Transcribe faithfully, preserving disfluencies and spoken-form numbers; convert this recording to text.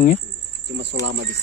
Ya. Cuma selama di.